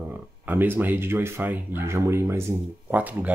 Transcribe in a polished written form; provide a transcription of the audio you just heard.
a mesma rede de Wi-Fi. E eu já morei mais em 4 lugares.